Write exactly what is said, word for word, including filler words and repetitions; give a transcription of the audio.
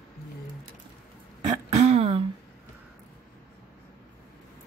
Yeah.